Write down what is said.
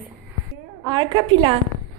Arka plan.